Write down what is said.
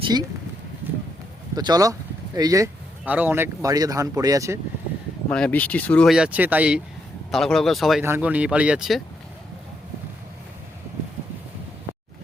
তো চলো, এই যে আরও অনেক বাড়িতে ধান পড়ে আছে, মানে বৃষ্টি শুরু হয়ে যাচ্ছে, তাই তাড়াহুড়ো করে সবাই ধানগুলো নিয়ে পালিয়ে যাচ্ছে।